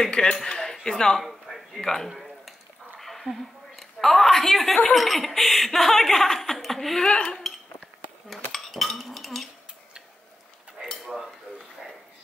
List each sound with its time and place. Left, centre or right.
0.0 s speech: centre
2.0 s a sound: centre
3.0 s a woman's voice: centre
7.1 s dishes: left
8.5 s dishes: centre
10.8 s dishes: centre